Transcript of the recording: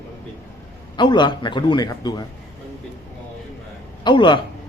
มันบิด เอ้าเหรอไหนขอดูหน่อยครับดูครับ มันบิดงอขึ้นมา เอ้าเหรอ